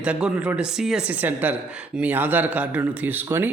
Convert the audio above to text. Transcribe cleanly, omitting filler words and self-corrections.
దగ్గరున్నటువంటి CSC centre మీ ఆధార్ కార్డును తీసుకొని.